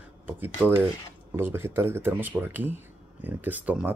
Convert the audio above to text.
Un poquito de los vegetales que tenemos por aquí. Miren que es tomate.